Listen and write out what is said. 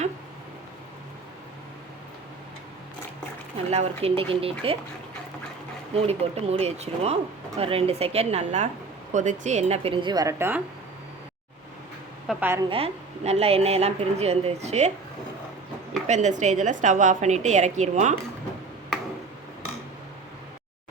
நல்லா ஒரு கிண்டி கிண்டிட்டு மூடி போட்டு மூடி வச்சுருவோம். ஒரு 2 செகண்ட் நல்லா கொதித்து எண்ணெய் பிரிஞ்சு வரட்டும். இப்போ பாருங்கள், நல்லா எண்ணெயெல்லாம் பிரிஞ்சு வந்துருச்சு. இப்போ இந்த ஸ்டேஜில் ஸ்டவ் ஆஃப் பண்ணிவிட்டு இறக்கிடுவோம்.